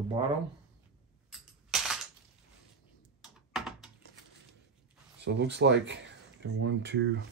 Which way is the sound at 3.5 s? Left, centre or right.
Centre.